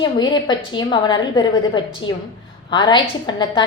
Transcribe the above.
உயிரைப் பற்றியும் அவன் அருள் பெறுவது பற்றியும் ஆராய்ச்சி பண்ணத்தான்.